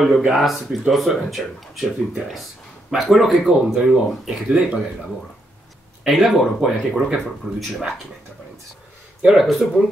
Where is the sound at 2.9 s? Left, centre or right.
Centre.